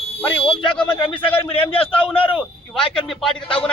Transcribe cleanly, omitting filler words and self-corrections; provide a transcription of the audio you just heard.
మరి హోంశాఖ మంత్రి అమిత్ షా గారు మీరు ఏం చేస్తా ఉన్నారు? ఈ వ్యాఖ్యలు మీ పార్టీకి తగునా?